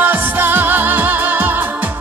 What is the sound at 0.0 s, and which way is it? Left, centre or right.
Music, right.